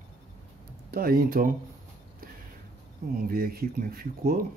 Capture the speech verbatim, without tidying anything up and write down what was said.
Tá aí então. Vamos ver aqui como é que ficou.